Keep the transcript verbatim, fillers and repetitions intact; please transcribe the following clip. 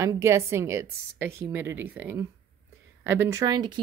I'm guessing it's a humidity thing. I've been trying to keep